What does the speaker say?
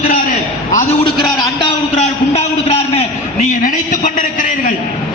அது கொடுக்கிறாரு, அண்டா கொடுக்கிறாரு, குண்டா கொடுக்கிறாருன்னு நீங்க நினைத்துக் கொண்டிருக்கிறீர்கள்.